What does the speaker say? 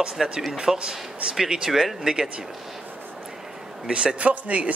Une force spirituelle négative. Mais cette force